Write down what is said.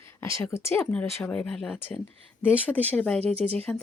আশা করছি আপনারা সবাই ভালো আছেন। দেশ ও দেশের বাইরে যে যেখান।